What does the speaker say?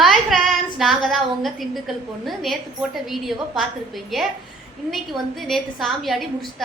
Hi friends, நாங்கள் தான் உங்கள் திண்டுக்கல் பொண்ணு. நேற்று போட்ட வீடியோவை பார்த்துருப்பீங்க. இன்றைக்கி வந்து நேற்று சாமியாடி முடிச்சுட்டாங்க.